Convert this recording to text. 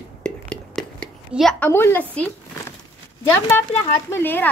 ये अमूल लस्सी जब मैं अपने हाथ में ले रहा।